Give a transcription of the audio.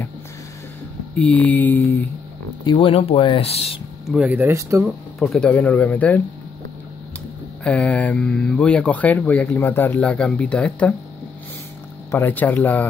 Y bueno, pues voy a quitar esto porque todavía no lo voy a meter. Voy a coger, voy a aclimatar la gambita esta para echar la